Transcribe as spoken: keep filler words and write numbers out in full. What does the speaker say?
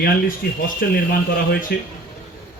বিয়াল্লিশটি hostel নির্মাণ করা হয়েছে।